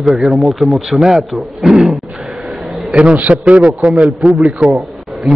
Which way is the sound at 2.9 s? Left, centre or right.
Right.